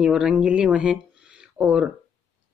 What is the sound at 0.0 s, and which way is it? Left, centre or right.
Speech, right.